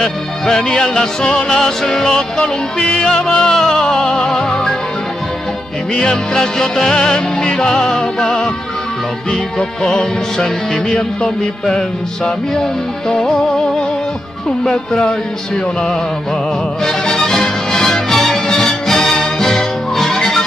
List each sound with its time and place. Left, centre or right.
0.0 s music: centre
2.4 s music: left
5.9 s music: centre
9.6 s music: centre
14.6 s music: centre
16.8 s music: centre